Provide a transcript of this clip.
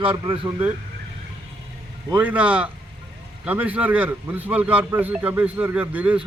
Corporation ఉంది. పోయిన commissioner గారు, municipal corporation commissioner గారు దినేష్.